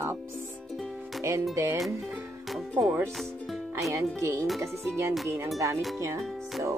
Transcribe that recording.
Tops. And then, of course, ayan, Gain. Kasi si Jan Gain ang gamit niya. So,